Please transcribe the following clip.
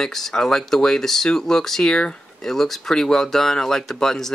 I like the way the suit looks here. It looks pretty well done. I like the buttons.